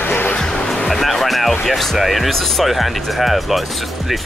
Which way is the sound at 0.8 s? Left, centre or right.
Centre.